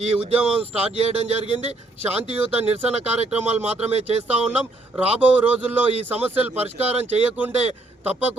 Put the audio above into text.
ఈ ఉద్యమం స్టార్ట్ చేయడం జరిగింది. శాంతియుత నిరసన కార్యక్రమాలు మాత్రమే చేస్తూ ఉన్నాం. రాబో రోజుల్లో ఈ సమస్యలు పరిష్కారం చేయకుంటే తప్పకుండా.